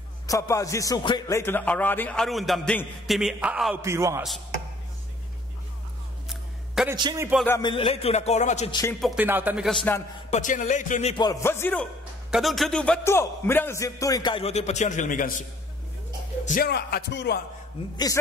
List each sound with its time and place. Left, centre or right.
0.3 s a man's voice: centre
6.2 s a sound: centre
7.0 s speech: centre
7.3 s music: centre; by 8.6 s left
9.0 s a man's voice: centre
10.3 s a man's voice: left
16.4 s speech: left